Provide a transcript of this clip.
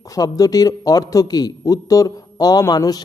শব্দটির অর্থ কী? উত্তর অমানুষ।